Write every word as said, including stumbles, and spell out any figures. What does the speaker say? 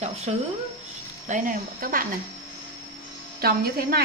Chậu sứ đây này các bạn này, trồng như thế này.